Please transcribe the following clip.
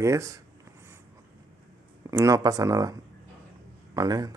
No pasa nada, ¿vale?